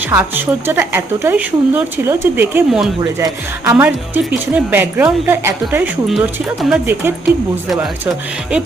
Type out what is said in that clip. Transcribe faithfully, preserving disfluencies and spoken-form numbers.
সাজসজ্জাটা এতটাই সুন্দর ছিল যে দেখে মন ভরে যায়। আমার যে পিছনে ব্যাকগ্রাউন্ডটা এতটাই সুন্দর ছিল, তোমরা দেখে ঠিক বুঝতে পারছো। এই।